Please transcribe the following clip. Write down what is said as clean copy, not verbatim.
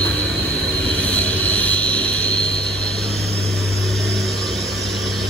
(no speech)